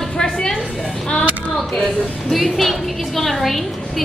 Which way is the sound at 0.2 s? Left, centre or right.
Centre.